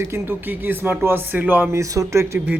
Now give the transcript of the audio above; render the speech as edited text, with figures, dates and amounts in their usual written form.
কিন্তু কি কি স্মার্ট ওয়াচ ছিল আমি ছোট্ট একটি।